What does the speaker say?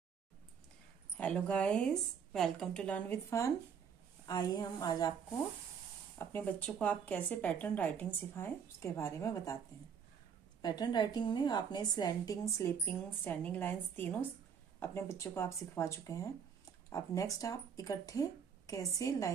Hello guys, welcome to learn with fun. आइए हम आज आपको अपने बच्चों को आप कैसे पैटर्न राइटिंग सिखाएं उसके बारे में बताते हैं। पैटर्न राइटिंग में आपने slanting, sleeping, standing lines तीनों अपने बच्चों को आप सिखवा चुके हैं। अब नेक्स्ट आप इकट्ठे कैसे लाइन।